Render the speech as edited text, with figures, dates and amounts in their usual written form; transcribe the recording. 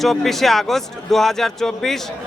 24শে August 2024।